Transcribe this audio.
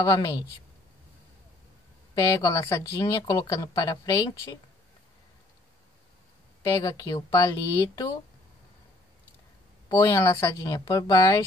Novamente, pego a laçadinha colocando para frente, pego aqui o palito, ponho a laçadinha por baixo.